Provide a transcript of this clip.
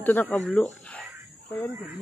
Ito naka-blue.